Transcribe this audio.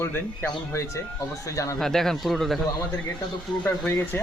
বলবেন কেমন হয়েছে অবশ্যই জানাবেন। হ্যাঁ দেখান, পুরোটা দেখান। তো আমাদের গেটটা তো পুরোটা হয়ে গেছে।